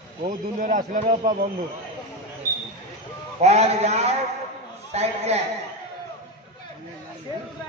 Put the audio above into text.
କୋଉ ଦୁନିଆରେ ଆସିଲା ରେ ବାପା ବନ୍ଧୁ? Ball is out, side change.